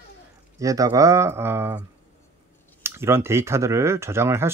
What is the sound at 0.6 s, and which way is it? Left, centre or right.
Speech, centre.